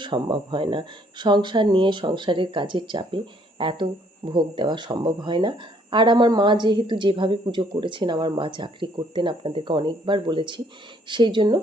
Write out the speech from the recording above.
সম্ভব হয় না। সংসার নিয়ে সংসারের কাজের চাপে এত ভোগ দেওয়া সম্ভব হয় না। আর আমার মা যেহেতু যেভাবে পুজো করেছেন, আমার মা চাকরি করতেন, আপনাদেরকে অনেকবার বলেছি, সেই জন্য।